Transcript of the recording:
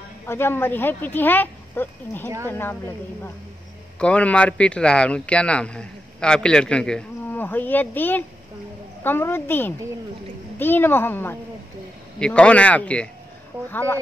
और जब मरी है पीटी है तो इन्हें का नाम लगेगा। कौन मारपीट रहा है, उनका क्या नाम है आपकी लड़कियों के? मोहिउद्दीन, कमरुद्दीन, दीन मोहम्मद। ये कौन है आपके? हम।